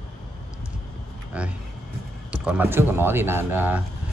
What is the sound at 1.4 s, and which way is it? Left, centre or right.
A man's voice, centre.